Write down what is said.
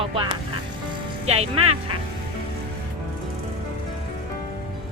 กว่าๆค่ะ ใหญ่มากค่ะ